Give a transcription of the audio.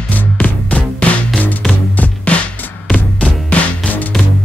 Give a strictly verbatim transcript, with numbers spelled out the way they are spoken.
(no speech)